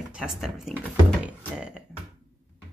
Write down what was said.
test everything before they.